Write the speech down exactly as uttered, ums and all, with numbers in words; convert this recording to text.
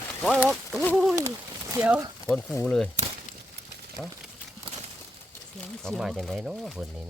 ถอยออกโอ้ย เสียว คนฟูเลย เสียว เขามาจังไดเนาะเพิ่นนี่